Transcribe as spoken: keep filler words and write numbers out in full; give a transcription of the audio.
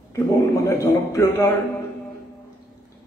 কেৱল মানে জনপ্ৰিয়তাৰ।